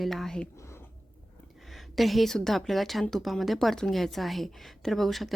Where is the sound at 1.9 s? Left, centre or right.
Centre.